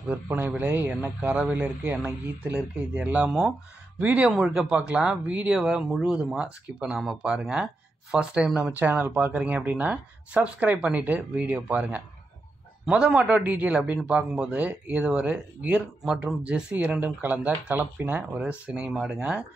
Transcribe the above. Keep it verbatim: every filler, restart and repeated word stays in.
விற்பனை விலை என்ன, கறவையில் இருக்குது, என்ன ஈத்தில் இருக்குது, இது எல்லாமும் வீடியோ முழுக்க பார்க்கலாம். வீடியோவை முழுவதுமாக ஸ்கிப் பண்ணாமல் பாருங்கள். ஃபஸ்ட் டைம் நம்ம சேனல் பார்க்குறீங்க அப்படின்னா சப்ஸ்கிரைப் பண்ணிவிட்டு வீடியோ பாருங்கள். மொதல் மாட்டோட டீட்டெயில் அப்படின்னு பார்க்கும்போது இது ஒரு கிர் மற்றும் ஜெஸ்ஸி இரண்டும் கலந்த கலப்பின ஒரு சினை மாடுங்க.